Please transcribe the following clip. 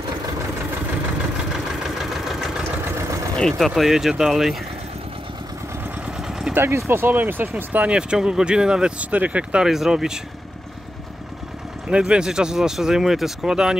I tata jedzie dalej. I takim sposobem jesteśmy w stanie w ciągu godziny nawet 4 hektary zrobić. Najwięcej czasu zawsze zajmuje to składanie.